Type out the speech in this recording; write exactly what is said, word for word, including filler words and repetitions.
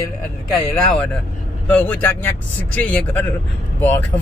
อันใกล้เล่าอ่ะเนอะตัวฮู้จักยักษ์ซิกซี่หยังก็บอกครับ.